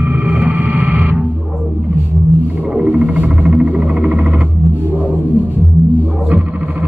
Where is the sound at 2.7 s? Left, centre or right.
Centre.